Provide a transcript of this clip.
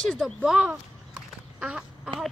The ball. I had.